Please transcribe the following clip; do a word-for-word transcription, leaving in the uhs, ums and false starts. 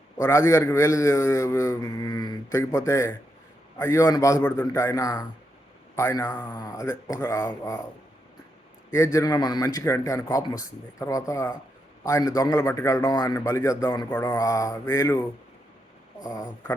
ఓ రాజుగారికి వేలు ఉమ్, తెగిపోతే అయ్యో అని బాధపడుతుంటే ఆయన ఆయన అదే ఒక ఆ, ఏది జరిగినా మన మంచిగా అంటే ఆయన కోపం వస్తుంది. తర్వాత ఆయన్ని దొంగలు పట్టుకెళ్ళడం, ఆయన్ని బలి చేద్దాం అనుకోవడం, ఆ వేలు ఆ, కట్.